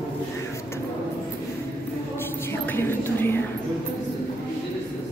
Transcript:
Çiçekler duruyor.